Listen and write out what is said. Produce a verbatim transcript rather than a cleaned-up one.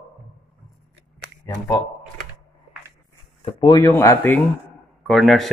Yan po. Ito po yung ating corner.